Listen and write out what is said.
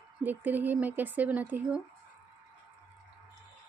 देखते रहिए मैं कैसे बनाती हूँ।